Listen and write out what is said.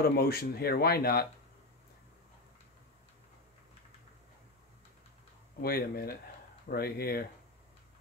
Motion here. Why not? Wait a minute. Right here.